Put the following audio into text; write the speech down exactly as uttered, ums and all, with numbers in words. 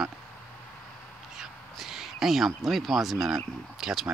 Yeah. Anyhow, let me pause a minute and catch my